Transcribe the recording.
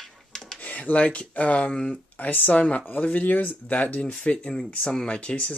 Like I saw in my other videos, that didn't fit in some of my cases.